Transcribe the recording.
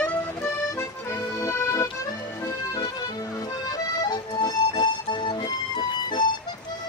(no speech)